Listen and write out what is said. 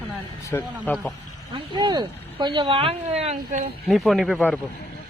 சரி, பார்ப்போம். அங்கிள், கொஞ்சம் வாங்க அங்கிள். நீ போ, நீ போய் பாரு போ.